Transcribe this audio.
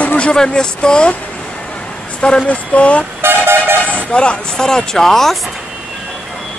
Růžové město, staré město, stará část.